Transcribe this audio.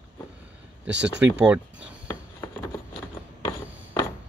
This is a 3-port.